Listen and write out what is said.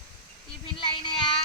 టిఫిన్లు అయినాయా?